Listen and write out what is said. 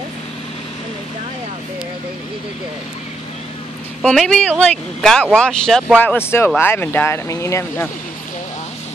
When they die out there, they either get... Well, maybe it like got washed up while it was still alive and died. I mean, you never know. So awesome.